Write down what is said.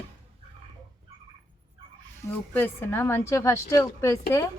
ఉప్పు వేస్తున్నా. మంచిగా ఫస్ట్ ఉప్పు వేస్తే.